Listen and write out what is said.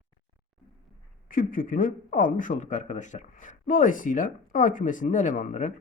Küp kökünü almış olduk arkadaşlar. Dolayısıyla A kümesinin elemanları.